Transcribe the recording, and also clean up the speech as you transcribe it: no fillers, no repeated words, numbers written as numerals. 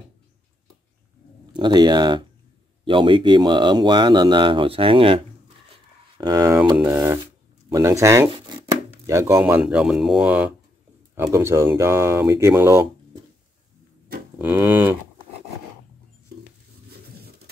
Nó thì do Mỹ Kim mà ốm quá nên hồi sáng nha, mình ăn sáng vợ con mình rồi mình mua hộp cơm sườn cho Mỹ Kim ăn luôn.